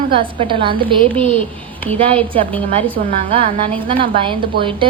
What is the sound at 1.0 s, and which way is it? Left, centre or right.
Speech, centre.